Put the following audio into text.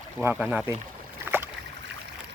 Hawakan natin.